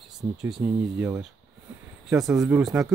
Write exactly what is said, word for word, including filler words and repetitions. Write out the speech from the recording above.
Сейчас ничего с ней не сделаешь. Сейчас я заберусь на крышу.